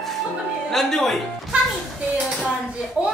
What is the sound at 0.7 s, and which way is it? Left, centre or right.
Speech, centre.